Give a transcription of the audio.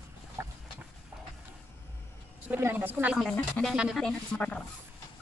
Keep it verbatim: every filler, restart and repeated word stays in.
And then,